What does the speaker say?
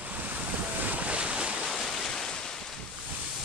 (no speech)